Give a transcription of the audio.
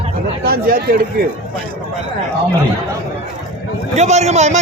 இதைத்தான் சேர்த்து எடுக்கு. தாமரை. இங்க பாருங்கம்மா.